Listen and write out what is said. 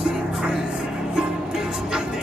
Shit crazy. Yo, bitch.